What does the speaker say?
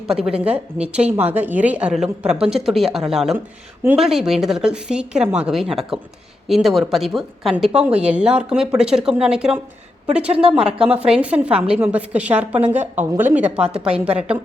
பதிவிடுங்க. நிச்சயமாக இறை அருளும் பிரபஞ்சத்துடைய அருளாலும் உங்களுடைய வேண்டுதல்கள் சீக்கிரமாகவே நடக்கும். இந்த ஒரு பதிவு கண்டிப்பாக உங்கள் எல்லாருக்குமே பிடிச்சிருக்கும்னு நினைக்கிறோம். பிடிச்சிருந்தா மறக்காமல் friends and family மெம்பர்ஸ்க்கு ஷேர் பண்ணுங்கள். அவங்களும் இதை பார்த்து பயன்பெறட்டும்.